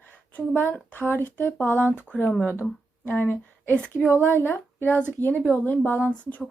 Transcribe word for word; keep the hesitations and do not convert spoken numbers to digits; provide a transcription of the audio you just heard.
Çünkü ben tarihte bağlantı kuramıyordum. Yani eski bir olayla birazcık yeni bir olayın bağlantısını çok